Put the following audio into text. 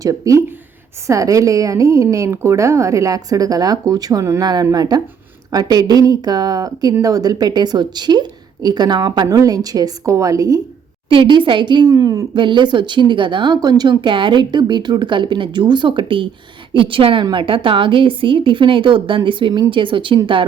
చెప్పి సరేలే అని నేను కూడా రిలాక్స్డ్గా అలా కూర్చొని ఉన్నానమాట. ఆ టెడ్డీని ఇక కింద వదిలిపెట్టేసి వచ్చి ఇక నా పనులు నేను చేసుకోవాలి. టెడ్డీ సైక్లింగ్ వెళ్ళేసి వచ్చింది కదా, కొంచెం క్యారెట్ బీట్రూట్ కలిపిన జ్యూస్ ఒకటి ఇచ్చానమాట. తాగేసి టిఫిన్ అయితే వద్దంది స్విమ్మింగ్ చేసి వచ్చిన తర్వాత.